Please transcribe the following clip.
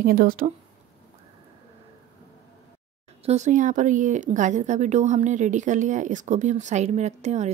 दोस्तों यहाँ पर ये गाजर का भी डो हमने रेडी कर लिया है, इसको भी हम साइड में रखते हैं और।